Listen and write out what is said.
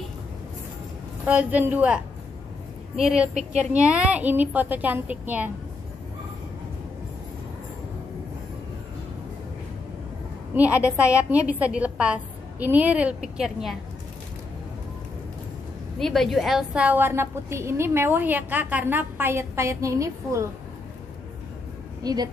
Frozen 2. Ini real picture-nya, ini foto cantiknya. Ini ada sayapnya bisa dilepas. Ini real picture-nya. Ini baju Elsa warna putih ini mewah ya kak, karena payet-payetnya ini full. Ini.